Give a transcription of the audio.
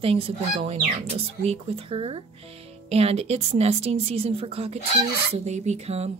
Things have been going on this week with her, and it's nesting season for cockatoos, so they become